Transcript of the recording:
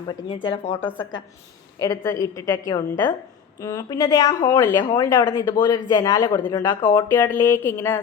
പറ്റും. ഞാൻ ചില ഫോട്ടോസൊക്കെ എടുത്ത് ഇട്ടിട്ടൊക്കെ ഉണ്ട്. പിന്നെ അതേ ആ ഹോളില്ലേ, ഹോളിന്റെ അവിടെ നിന്ന് ഇതുപോലൊരു ജനാല കൊടുത്തിട്ടുണ്ട്. ആ കോർട്ട്യാർഡിലേക്ക് ഇങ്ങനെ.